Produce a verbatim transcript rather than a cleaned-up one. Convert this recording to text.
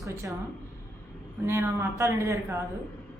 వచ్చాము. నేను మా అత్తారింటి దగ్గర కాదు.